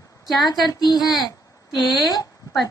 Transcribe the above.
क्या करती हैं? ते।